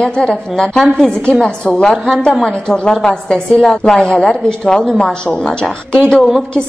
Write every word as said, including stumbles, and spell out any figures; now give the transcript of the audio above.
Tərəfindən həm fiziki məhsullar, həm də monitorlar vasitəsilə layihələr virtual nümayiş olunacaq. Qeyd olunub ki,